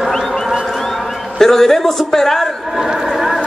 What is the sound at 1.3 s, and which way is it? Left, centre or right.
Speech, centre.